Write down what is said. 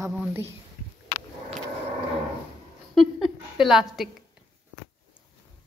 पौंदी। प्लास्टिक।